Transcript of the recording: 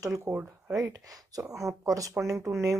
Code, right? So corresponding to name.